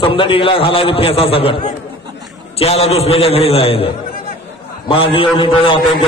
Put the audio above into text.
समजा घालायचं फेसा सगळं, चहाला दुसऱ्याच्या घरी जायचं. माझी एवढी आता.